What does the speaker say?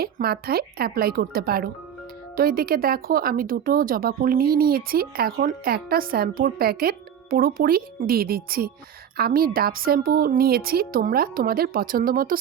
মাথায় অ্যাপ্লাই করতে পারো। তো এইদিকে দেখো আমি দুটো জবা ফুল নিয়ে নিয়েছি। এখন একটা শ্যাম্পুর প্যাকেট পুরোপুরি দিয়ে দিচ্ছি। আমি ডাভ শ্যাম্পু নিয়েছি, তোমরা তোমাদের পছন্দ মতো।